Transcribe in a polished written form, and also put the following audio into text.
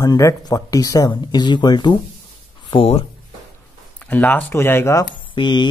247 is equal to 4। Last हो जाएगा।